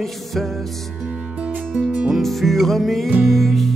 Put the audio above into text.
Mich fest und führe mich.